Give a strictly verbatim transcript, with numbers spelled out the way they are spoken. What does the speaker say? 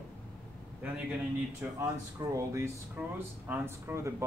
Then you're gonna need to unscrew all these screws, unscrew the